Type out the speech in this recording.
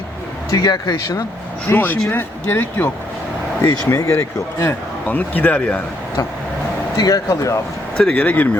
Trigger kayışının Şu an değişimine gerek yok. Değişmeye gerek yok. Evet. Anlık gider yani. Tamam. Trigger kalıyor abi. Trigger'e girmiyor.